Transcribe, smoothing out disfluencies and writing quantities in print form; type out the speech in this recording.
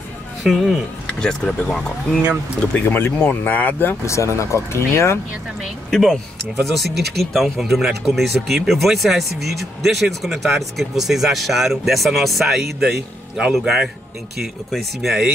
A Jéssica já pegou uma coquinha, eu peguei uma limonada, Luciana na coquinha. Coquinha também. E bom, vamos fazer o seguinte aqui então, vamos terminar de comer isso aqui. Eu vou encerrar esse vídeo, deixa aí nos comentários o que vocês acharam dessa nossa ida aí ao lugar em que eu conheci minha ex.